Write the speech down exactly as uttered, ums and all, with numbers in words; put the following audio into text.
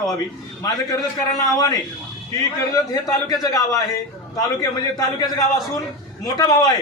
व्हावी. माझं कर्जतकरांना आव्हान आहे की कर्जत हे तालुक्याचं गाव आहे, तालुक्या म्हणजे तालुक्याचं गाव असून मोठा भाव आहे.